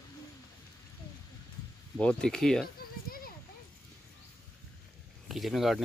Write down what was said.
बहुत तीखी है। Kitchen garden.